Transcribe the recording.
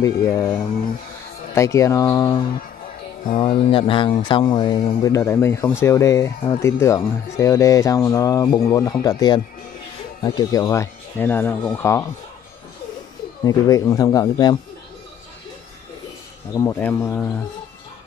Bị tay kia nó nhận hàng xong rồi đợt đấy mình không COD, nó tin tưởng COD xong rồi nó bùng luôn, nó không trả tiền, nó kiểu kiểu vậy nên là nó cũng khó. Nên quý vị cũng thông cảm giúp em. Có một em.